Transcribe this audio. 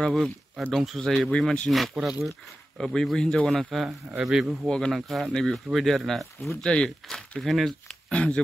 दंस' जायो, बै मानसिनि न'खराबो, बैबो हिनजाव गोनांखा, बेबो हौवा गोनांखा, नैबेफोरबायदि आरोना, बुहुद जायो। बेखायनो।